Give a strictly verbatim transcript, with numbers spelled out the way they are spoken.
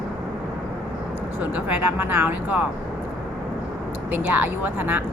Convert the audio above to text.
ส่วนกาแฟดำมะนาวนี่ก็ เป็นยาอายุวัฒนะ